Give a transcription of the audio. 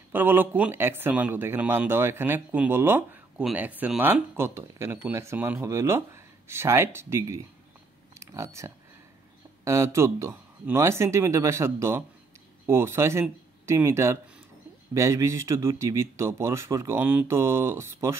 পরে বলো কোণ এক্স এর মান কত, এখানে মান দেওয়া, এখানে কোণ বললো কোণ এক্স এর মান কত, এখানে কোণ এক্স এর মান হবে হলো 60 ডিগ্রি। আচ্ছা, 14, 9 সেন্টিমিটার ব্যাসার্ধ ও 6 সেন্টিমিটার ব্যাস বিশিষ্ট দুটি বৃত্ত পরস্পরকে অন্তঃস্পর্শ।